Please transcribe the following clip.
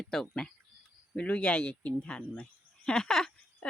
ตกนะ ไม่รู้ยายจะกินทันไหม